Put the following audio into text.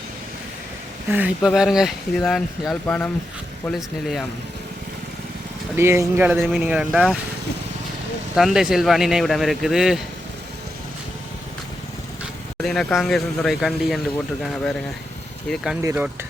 இப்போ பாருங்க, இதுதான் யாழ்ப்பாணம் போலீஸ் நிலையம். அப்படியே இங்கே திரும்பி நீங்கள் தந்தை செல்வா நினைவிடம் இருக்குது. பார்த்தீங்கன்னா காங்கேசன்துறை கண்டி என்று போட்டிருக்காங்க பாருங்க. இது கண்டி ரோட்.